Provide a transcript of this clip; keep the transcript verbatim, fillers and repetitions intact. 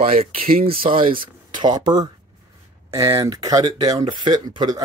Buy a king size topper and cut it down to fit and put it.